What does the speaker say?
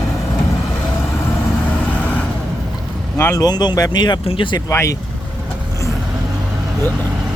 งานหลวงตรงแบบนี้ครับถึงจะเสร็จไว